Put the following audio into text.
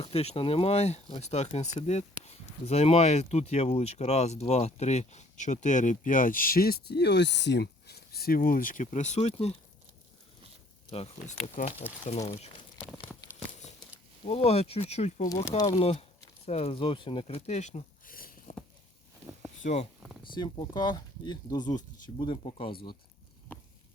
Практично немає. Ось так він сидить. Займає, тут є вуличка. Раз, два, три, чотири, п'ять, шість і ось сім. Всі вулички присутні. Так, ось така обстановочка. Волога чуть-чуть по бокам, але це зовсім не критично. Все, всім пока і до зустрічі. Будемо показувати.